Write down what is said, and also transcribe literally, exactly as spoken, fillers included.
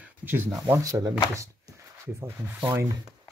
which isn't that one. So let me just see if I can find.